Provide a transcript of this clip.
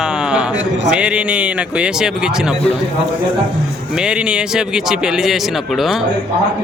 మేరీని నాకు యోసేపుకి ఇచ్చినప్పుడు, మేరీని యోసేపుకి ఇచ్చి పెళ్లి చేసినప్పుడు.